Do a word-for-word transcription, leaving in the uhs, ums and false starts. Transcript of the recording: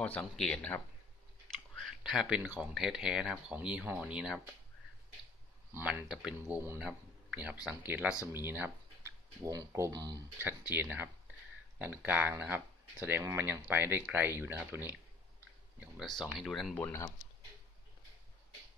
ข้อสังเกตนะครับ ถ้าเป็นของแท้ๆนะครับของยี่ห้อนี้นะครับ มันจะเป็นวงนะครับนี่ครับ สังเกตรัศมีนะครับ วงกลมชัดเจนนะครับ ด้านกลางนะครับ แสดงว่ามันยังไปได้ไกลอยู่นะครับ ตัวนี้ เดี๋ยวผมจะส่องให้ดูด้านบนนะครับ